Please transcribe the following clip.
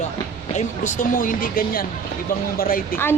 Ay, gusto mo hindi ganyan, ibang variety.